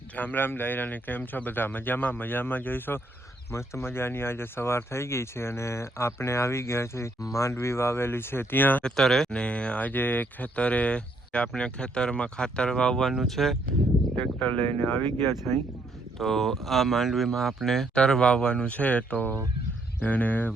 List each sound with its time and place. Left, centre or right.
0.2 s speech: left
3.5 s speech: left
8.8 s speech: centre
9.3 s speech: left
9.9 s speech: left; by 13.6 s centre
14.2 s speech: left
16.1 s speech: centre
17.9 s speech: centre; by 20.5 s left